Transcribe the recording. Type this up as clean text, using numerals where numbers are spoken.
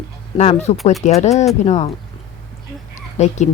น้ำซุปก๋วยเตี๋ยวเด้อพี่น้อง ได้กิน